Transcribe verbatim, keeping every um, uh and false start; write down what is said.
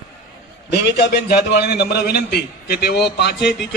દેવિકાબેન જાદવાણીને નમ્ર વિનંતી કે તેઓ પાંચેય દીકરી.